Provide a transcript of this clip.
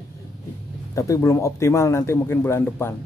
Tapi belum optimal, nanti mungkin bulan depan.